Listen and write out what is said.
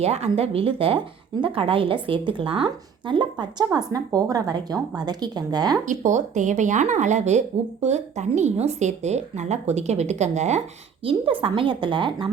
அந்த விழுதை இந்த கடாயில் சேர்த்துக்கலாம். நல்லா பச்சை வாசனை போகிற வரைக்கும் வதக்கிக்கங்க. இப்போது தேவையான அளவு உப்பு தண்ணியும் சேர்த்து நல்லா கொதிக்க விட்டுக்கங்க. இந்த சமயத்தில் நம்ம